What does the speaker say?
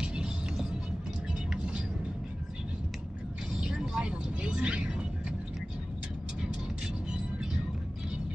Turn right onto Bay Street.